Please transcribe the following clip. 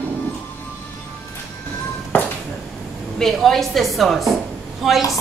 Med oyster sauce.